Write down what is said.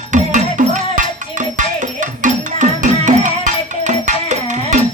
கோலச்சி வச்சு செந்தாமரை நட்டு வச்சேன்.